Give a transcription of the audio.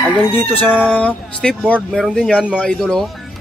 Hanggang dito sa step board, meron din yan mga idol, oh.